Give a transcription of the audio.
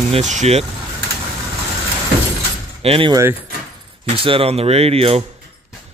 This shit. Anyway, he said on the radio,